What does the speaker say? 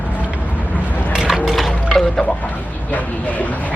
เออ แต่ว่าของที่ใหญ่ๆ อันนี้